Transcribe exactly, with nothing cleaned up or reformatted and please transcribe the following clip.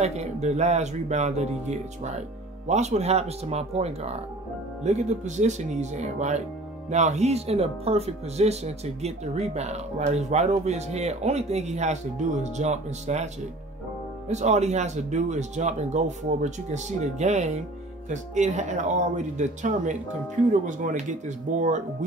Second, the last rebound that he gets, right? Watch what happens to my point guard. Look at the position he's in, right? Now, he's in a perfect position to get the rebound, right? It's right over his head. Only thing he has to do is jump and snatch it. That's all he has to do is jump and go for it. But you can see the game, because it had already determined computer was going to get this board.